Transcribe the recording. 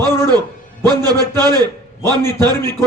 పౌరుడు బొంద పెట్టాలి, వాణ్ణి తరిమి.